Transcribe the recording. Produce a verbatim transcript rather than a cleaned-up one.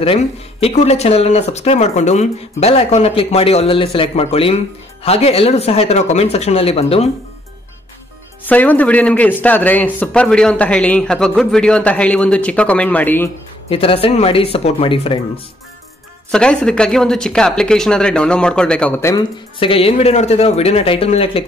ಈ ಕೂಡಲೇ ಚಾನಲ್ ಅನ್ನ ಸಬ್ಸ್ಕ್ರೈಬ್ ಮಾಡ್ಕೊಂಡು bell icon click ಮಾಡಿ ಆಲ್ ಅಲ್ಲಿ ಸೆಲೆಕ್ಟ್ ಮಾಡ್ಕೊಳ್ಳಿ. ಹಾಗೆ ಎಲ್ಲರೂ ಸಹ ಈ ತರ ಕಾಮೆಂಟ್ ಸೆಕ್ಷನ್ ಅಲ್ಲಿ ಬಂದು ಸೊ ಈ ಒಂದು ವಿಡಿಯೋ ನಿಮಗೆ ಇಷ್ಟ ಆದ್ರೆ ಸೂಪರ್ ವಿಡಿಯೋ ಅಂತ ಹೇಳಿ ಅಥವಾ ಗುಡ್ ವಿಡಿಯೋ ಅಂತ ಹೇಳಿ ಒಂದು ಚಿಕ್ಕ ಕಾಮೆಂಟ್ ಮಾಡಿ, ಈ ತರ ಸೆಂಡ್ ಮಾಡಿ ಸಪೋರ್ಟ್ ಮಾಡಿ friends. So guys, ಇದಕ್ಕಾಗಿ ಒಂದು ಚಿಕ್ಕ ಅಪ್ಲಿಕೇಶನ್ ಆದ್ರೆ ಡೌನ್ಲೋಡ್ ಮಾಡ್ಕೊಳ್ಬೇಕಾಗುತ್ತೆ. ಸೊ ಈಗ ಏನ್ ವಿಡಿಯೋ ನೋಡ್ತಿದ್ರೋ ವಿಡಿಯೋನ ಟೈಟಲ್ ಮೇಲೆ ಕ್ಲಿಕ್.